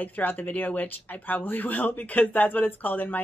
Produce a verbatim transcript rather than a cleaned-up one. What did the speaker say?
Throughout the video, which I probably will because that's what it's called in my